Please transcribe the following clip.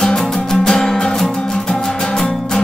(no speech)